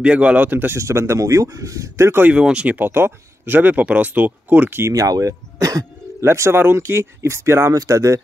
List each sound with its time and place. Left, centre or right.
0.0 s speech: centre
0.7 s speech: right
2.3 s speech: centre
2.9 s speech: right
4.9 s speech: right
6.2 s speech: right
7.7 s speech: right